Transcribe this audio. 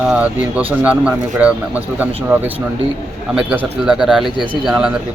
దీనికోసం గాను మనం ఇక్కడ municipal commissioner office నుండి అంబేద్కర్ సర్కిల్ దాకా ర్యాలీ చేసి జనాలందరికీ.